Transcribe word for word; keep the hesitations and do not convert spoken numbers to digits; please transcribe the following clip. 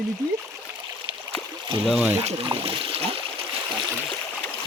तुला माहित.